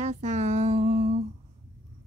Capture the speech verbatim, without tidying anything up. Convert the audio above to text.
さん。